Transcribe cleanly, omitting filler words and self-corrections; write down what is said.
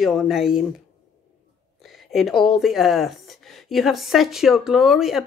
Your name in all the earth. You have set your glory